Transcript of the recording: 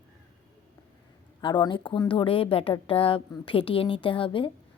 আর অনেকক্ষণ ধরে ব্যাটারটা ফেটিয়ে নিতে হবে।